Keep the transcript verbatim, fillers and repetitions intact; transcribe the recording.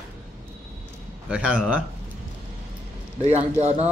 Rồi sao nữa? Đi ăn cho nó.